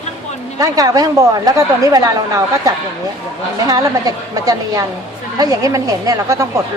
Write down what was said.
ด้านกลางไว้ข้างบนแล้วก็ตัวนี้เวลาเราเนาก็จับอย่างนี้อย่างนี้เห็นไหมคะแล้วมันจะเนียน ถ้าอย่างนี้มันเห็นเนี่ยเราก็ต้องกด